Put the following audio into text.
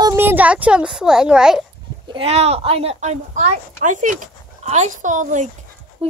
Me and Dax on the swing, right? Yeah, I know. I think I saw like.